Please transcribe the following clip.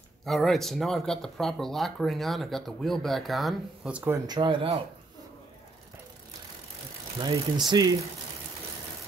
Alright, so now I've got the proper lock ring on, I've got the wheel back on. Let's go ahead and try it out. Now you can see